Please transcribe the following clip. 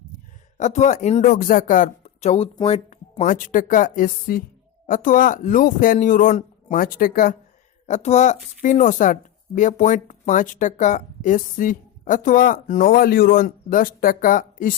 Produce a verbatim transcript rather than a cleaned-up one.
અથવા ઇન્ડોક્ઝાકાર્બ ચૌદ પોઈન્ટ પાંચ ટકા એસસી અથવા લુફેન્યુરોન પાંચ ટકા અથવા સ્પિનોસાડ બે પોઈન્ટ પાંચ ટકા એસસી અથવા નોવાલ્યુરોન દસ ટકા.